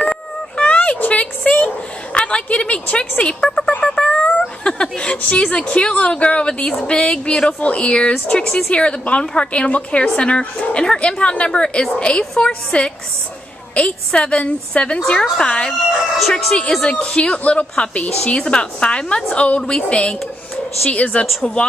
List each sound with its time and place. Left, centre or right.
0.6 s a sound: left
2.1 s a woman's voice: left
3.8 s a sound: centre
4.6 s a woman's voice: centre
15.0 s a woman's voice: centre
15.9 s speech: centre
16.3 s a woman's voice: centre